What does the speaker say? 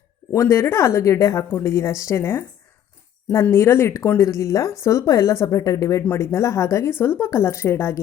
ಒಂದೆರಡು ಆಲೂಗೆಡ್ಡೆ ಹಾಕ್ಕೊಂಡಿದ್ದೀನಿ ಅಷ್ಟೇ. ನಾನು ನೀರಲ್ಲಿ ಇಟ್ಕೊಂಡಿರಲಿಲ್ಲ, ಸ್ವಲ್ಪ ಎಲ್ಲ ಸಪ್ರೇಟಾಗಿ ಡಿವೈಡ್ ಮಾಡಿದ್ನಲ್ಲ, ಹಾಗಾಗಿ ಸ್ವಲ್ಪ ಕಲರ್ ಶೇಡ್ ಆಗಿದೆ.